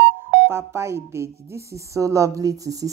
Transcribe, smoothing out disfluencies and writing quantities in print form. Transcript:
Papa Ibeji, this is so lovely to see.